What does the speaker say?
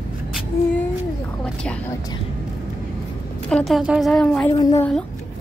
ये देखो बच्चे आ गए, बच्चे आ गए। चलो चलो चलो चलो, मोबाइल बंद डालो।